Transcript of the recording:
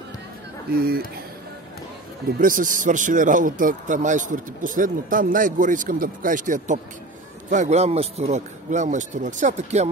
И добре са си свършили работата майсторите. Последно там най-горе искам да покажа тия топки. Това е голям майсторлък. Голям майсторлък. Сега такива